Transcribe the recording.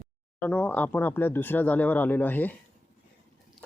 मित्रांनो, आपण आपल्या दुसऱ्या जाल्यावर आलेलो आहे.